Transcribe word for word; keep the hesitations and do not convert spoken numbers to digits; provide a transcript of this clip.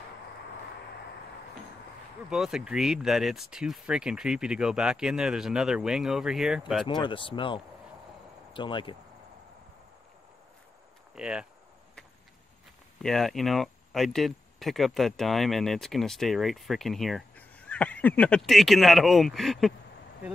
We're both agreed that it's too freaking creepy to go back in there. There's another wing over here. But it's more uh, the smell. Don't like it. Yeah. Yeah, you know, I did pick up that dime and it's gonna stay right freaking here. I'm not taking that home.